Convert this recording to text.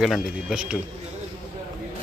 అండి ఇది బెస్ట్.